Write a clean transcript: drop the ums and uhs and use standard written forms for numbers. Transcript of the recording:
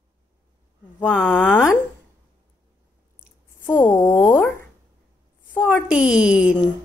1, 4, 14.